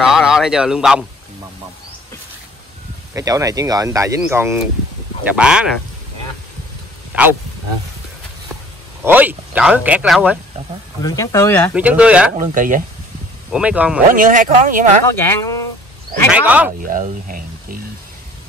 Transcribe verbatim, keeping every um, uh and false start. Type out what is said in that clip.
Đó đó, thấy chưa, lương bông. Bông bông. Cái chỗ này chỉ gọi anh Tài dính con chà bá nè. Đâu? À. Ôi, trời ơi, kẹt đâu rồi? Lương trắng tươi hả? Lương trắng tươi hả? Lương kỳ vậy? Ủa mấy con mà. Ủa như hai con vậy mà. Con vàng. Hai con. Trời ơi, hàng chi.